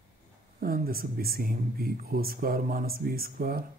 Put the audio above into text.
And this would be same BO square minus B square.